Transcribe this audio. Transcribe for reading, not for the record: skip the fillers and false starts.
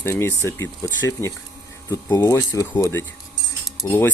Місце під подшипник. Тут полуось виходить. Полуось.